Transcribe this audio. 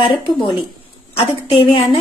பருப்பு போலி. அதுக்கு தேவையான